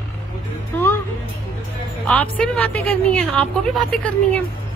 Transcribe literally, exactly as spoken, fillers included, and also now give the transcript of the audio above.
हाँ, आपसे भी बातें करनी है, आपको भी बातें करनी है।